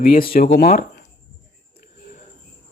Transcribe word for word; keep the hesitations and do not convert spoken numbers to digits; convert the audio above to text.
V S Shivakumar.